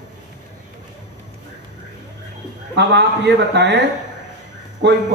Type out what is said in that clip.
अब आप ये बताएं, कोई।